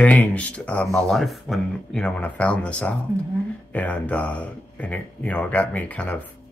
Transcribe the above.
Changed my life when I found this out, and it got me kind of.